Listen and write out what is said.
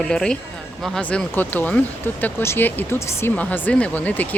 Кольори. Так, магазин Котон тут також є. І тут всі магазини, вони такі.